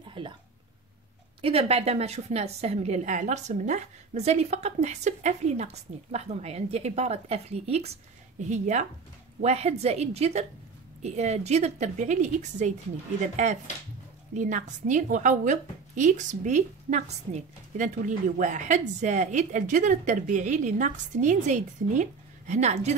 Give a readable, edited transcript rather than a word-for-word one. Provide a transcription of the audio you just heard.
للأعلى. إذا بعدما شفنا السهم للأعلى رسمناه، مازال فقط نحسب f لناقص 2. لاحظوا معي عندي عبارة f ل x هي 1 زائد جذر التربيعي ل x زائد 2. إذا f لناقص 2 أعوض x بناقص 2، إذا تولي لي 1 زائد الجذر التربيعي لناقص 2 زائد 2. هنا الجذر.